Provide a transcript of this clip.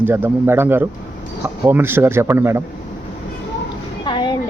చేద్దాము. మేడం గారు, home minister గారు, చెప్పండి మేడం. హాయ్ అండి.